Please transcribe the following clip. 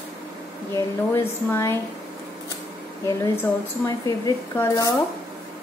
Yellow is also my favorite color.